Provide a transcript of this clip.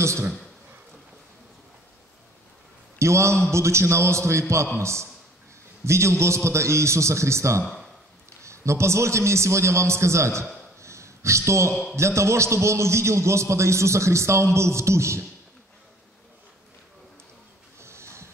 Сестры, Иоанн, будучи на острове Патмос, видел Господа Иисуса Христа. Но позвольте мне сегодня вам сказать, что для того, чтобы он увидел Господа Иисуса Христа, он был в духе.